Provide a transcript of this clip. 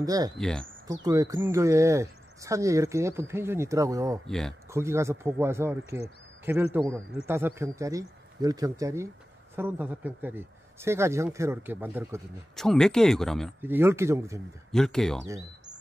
예. 도쿄의 근교에 산 위에 이렇게 예쁜 펜션이 있더라고요. 예. 거기 가서 보고 와서 이렇게 개별동으로 15평짜리, 10평짜리, 35평짜리 세 가지 형태로 이렇게 만들었거든요. 총 몇 개예요, 그러면? 이게 10개 정도 됩니다. 10개요? 예.